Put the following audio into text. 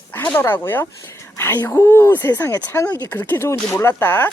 하더라고요. 아이고 세상에 창흑이 그렇게 좋은지 몰랐다.